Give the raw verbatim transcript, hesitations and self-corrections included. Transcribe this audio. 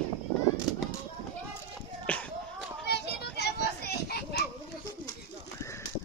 Imagino que é você.